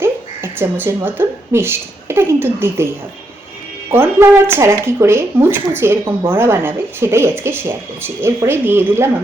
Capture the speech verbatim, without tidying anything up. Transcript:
এক চামচের মতন মিষ্টি, এটা কিন্তু দিতেই হবে। কর্নফ্লাওয়ার ছাড়া কি করে মুচমুচে এরকম বড়া বানাবে সেটাই আজকে শেয়ার করছি। এরপরে দিয়ে দিলাম।